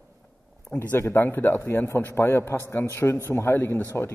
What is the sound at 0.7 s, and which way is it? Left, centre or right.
Speech, left.